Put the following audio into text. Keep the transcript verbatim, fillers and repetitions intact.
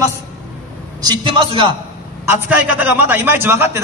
ます。知ってますが、扱い方がまだいまいち分かってない。